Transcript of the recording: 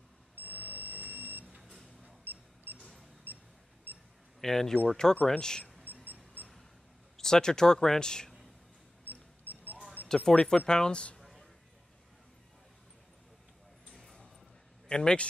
And your torque wrench. Set your torque wrench to 40 foot-pounds and make